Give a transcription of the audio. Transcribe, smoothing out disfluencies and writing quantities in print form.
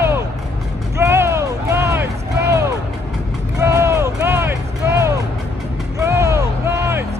Go Knights, go! Go Knights, go! Go Knights!